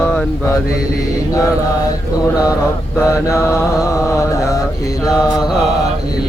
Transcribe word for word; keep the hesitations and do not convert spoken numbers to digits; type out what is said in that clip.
ബദരീങ്ങളാൽ തുണ റബ്ബനാ ലാ ഇലാഹ.